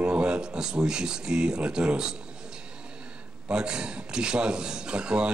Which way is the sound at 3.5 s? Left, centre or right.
Centre.